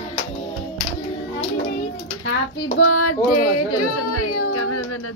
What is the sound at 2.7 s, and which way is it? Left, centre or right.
Speech, left.